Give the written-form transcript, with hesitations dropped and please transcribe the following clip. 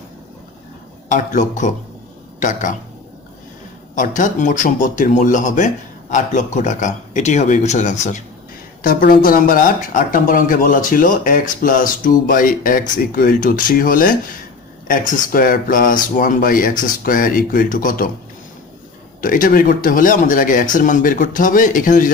8 লক্ষ টাকা, অর্থাৎ মোট সম্পত্তির মূল্য হবে 8 লক্ষ টাকা। এটি হবে এই কোশ্চেনের অ্যান্সার। তারপর অঙ্ক নাম্বার 8। 8 নম্বর অঙ্কে বলা ছিল x plus 2 by x equal to 3 হলে x square plus 1 by x square equal to কত? তো এটা বের করতে হলে আমাদের আগে এক্স এর মান বের করতে হবে। এখানে যদি